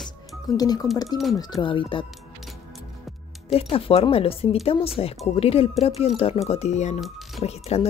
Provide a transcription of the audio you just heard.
con quienes compartimos nuestro hábitat. De esta forma los invitamos a descubrir el propio entorno cotidiano, registrando